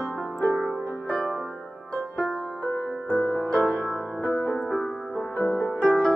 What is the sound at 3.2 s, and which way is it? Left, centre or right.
Music, centre.